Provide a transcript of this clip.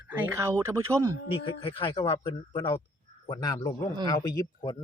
ให้เขาท่านผู้ชม นี่คล้ายๆกับว่าเพิ่นเอาขวดน้ำล้มลงเอาไปหยิบขวด